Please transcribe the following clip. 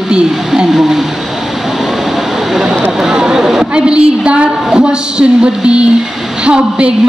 Be and why? I believe that question would be how big